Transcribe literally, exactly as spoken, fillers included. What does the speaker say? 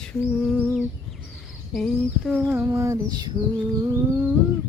সুখ, এই তো আমার সুখ।